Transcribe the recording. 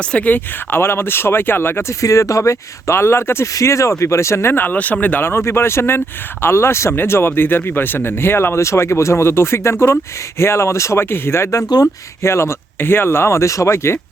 থেকেই আবার আমাদের সবাইকে আল্লাহর কাছে ফিরে যেতে হবে। তো আল্লাহর কাছে ফিরে যাওয়ার প্রিপারেশন নেন, আল্লাহর সামনে দাঁড়ানোর প্রিপারেশন নেন, আল্লাহর সামনে জবাবদিহিতার প্রিপারেশন নেন। হে আল্লাহ, আমাদের সবাইকে বোঝার মতো তৌফিক দান করুন। হে আল্লাহ, আমাদের সবাইকে হিদায়ত দান করুন। হে আল্লাহ আমাদের সবাইকে।